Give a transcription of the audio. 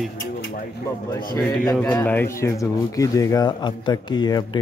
Video को like share ज़रूर कीजिएगा। अब तक की ये अपडेट।